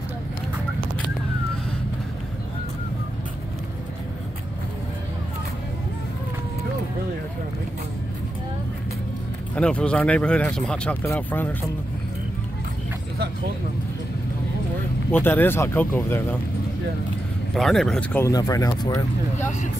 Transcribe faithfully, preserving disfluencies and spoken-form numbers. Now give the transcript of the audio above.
People really are trying to make money. I know if it was our neighborhood, have some hot chocolate out front or something. It's not cold enough. Well, that is hot cocoa over there, though. Yeah. But our neighborhood's cold enough right now for it. Yeah. Y'all should.